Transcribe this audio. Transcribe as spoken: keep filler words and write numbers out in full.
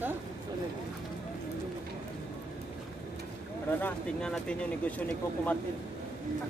Tara na, tingnan natin yung negosyo ni Coco Martin.